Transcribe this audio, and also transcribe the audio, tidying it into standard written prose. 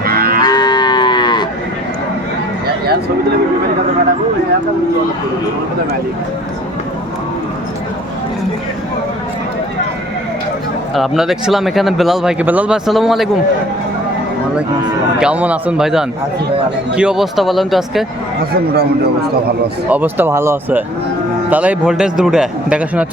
আর আপনারা দেখছিলাম এখানে বেলাল ভাইকে। বেলাল ভাই, আসসালামু আলাইকুম। ওয়ালাইকুম আসসালাম। কেমন আছেন ভাইজান? আছি ভাই, আলহামদুলিল্লাহ। কি অবস্থা বলেন তো আজকে? আছে, মোটামুটি অবস্থা ভালো আছে। অবস্থা ভালো আছে। তাহলে এই ভোল্টেজ দুটো দেখাশোনা।